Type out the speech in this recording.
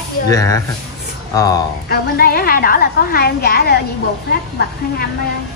Dạ. Còn bên đây á, hai đỏ là có hai con gà đây, vị bột phát vật hay âm.